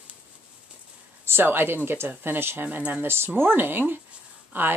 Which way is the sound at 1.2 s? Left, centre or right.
Right.